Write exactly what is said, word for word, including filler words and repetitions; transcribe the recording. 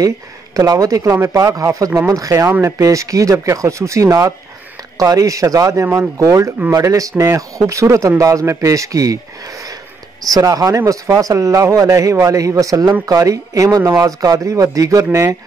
तिलावत कलाम पाक हाफिज़ मोहम्मद ख़याम ने पेश की, जबकि खसूसी नात कारी शहजाद अहमद गोल्ड मेडलिस्ट ने खूबसूरत अंदाज में पेश की। सनाख़ान मुस्तफ़ा सल्लल्लाहु अलैहि वसल्लम कारी अहमद नवाज़ कादरी व दीगर ने।